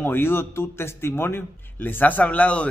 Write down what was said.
Oído tu testimonio? ¿Les has hablado de